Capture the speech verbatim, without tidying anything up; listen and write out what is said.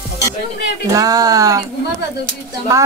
ला।